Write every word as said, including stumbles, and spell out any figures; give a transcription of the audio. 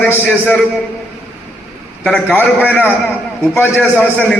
దీక్ష చేశారు. తన కారు పైన ఉపాధ్యాయ సమస్యలు.